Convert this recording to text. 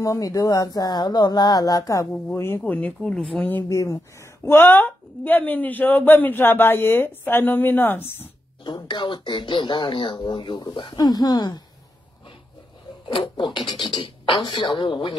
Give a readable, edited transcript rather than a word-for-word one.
Mọ́mì don't answer. Ọlọ́run láàlákà gbogbo yín kò ní kúlù fún yín gbé mu. Wo gbé mi nìṣó, gbé mi trabayé Sinominus. Tó dá ọ̀tẹ̀ lẹ̀ láàrin àwọn Yorùbá. Ó pọ̀ gidigidi. À ń fi àwọn òwe.